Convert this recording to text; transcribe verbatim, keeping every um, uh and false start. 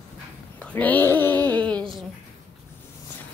Please.